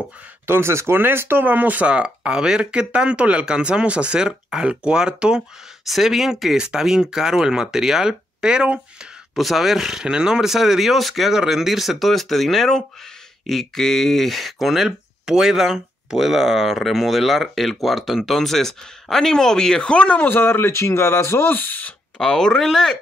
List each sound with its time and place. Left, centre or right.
0.5 s speech: right
1.4 s speech: right
1.9 s speech: centre
5.9 s speech: centre; by 8.8 s right
9.3 s speech: centre
10.0 s speech: centre; by 20.3 s left
20.3 s speech: left
22.2 s speech: centre